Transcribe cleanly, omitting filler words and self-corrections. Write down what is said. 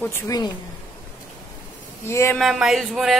कुछ भी नहीं है। ये मैं माइल्स मोरेल्स।